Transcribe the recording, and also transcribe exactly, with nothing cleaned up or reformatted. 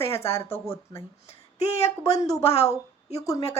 ह्याचा अर्थ होत नाही. ती एक बंधुभाव, एकमेका.